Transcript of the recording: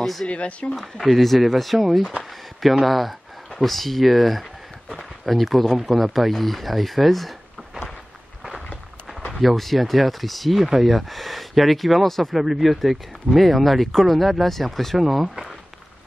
Les élévations. Et les élévations, oui. Puis on a aussi un hippodrome qu'on n'a pas à Éphèse. Il y a aussi un théâtre ici. Enfin, il y a l'équivalent sauf la bibliothèque. Mais on a les colonnades là, c'est impressionnant, hein.